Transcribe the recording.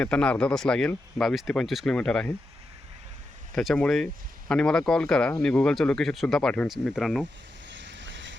येताना अर्धा तास लागेल, 22 ते 25 किलोमीटर आहे त्याच्यामुळे. आणि मला कॉल करा, मी गुगलचं लोकेशनसुद्धा पाठवेन मित्रांनो.